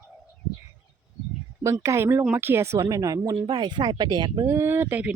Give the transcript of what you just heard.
เบิ่งไก่มันลงมาเคลียร์สวนแม่หน่อย มุ่นวายทรายปลาแดกเบิดได้พี่